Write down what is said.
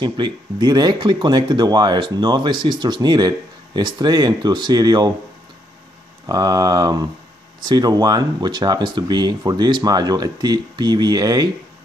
Simply directly connected the wires, no resistors needed, straight into serial 1, which happens to be for this module a TPVA.